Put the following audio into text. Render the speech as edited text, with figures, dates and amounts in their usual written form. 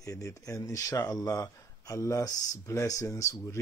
In it, and inshallah, Allah's blessings will.